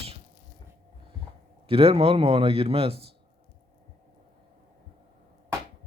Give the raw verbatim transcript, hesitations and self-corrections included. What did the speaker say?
Girer mi oğlum, o ona girmez.